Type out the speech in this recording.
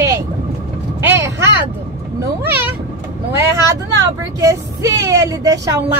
É errado? Não é. Não é errado não, porque se ele deixar um